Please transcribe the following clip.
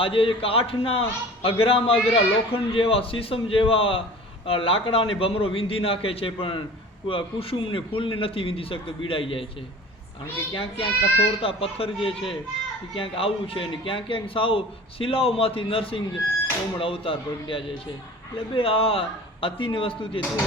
આજે કાઠના અઘરામાં અઘરા લોખંડ જેવા, સીસમ જેવા લાકડાને ભમરો વીંધી નાખે છે, પણ કુસુમને ફૂલને નથી વીંધી શકતો, બીડાઈ જાય છે. કારણ કે ક્યાંક ક્યાંક કઠોરતા પથ્થર જે છે એ ક્યાંક આવું છે ને ક્યાંક ક્યાંક સાવ શિલાઓમાંથી નરસિંહ કોમળ અવતાર પ્રગટ્યા જે છે. એટલે બે આ અતિની વસ્તુ છે.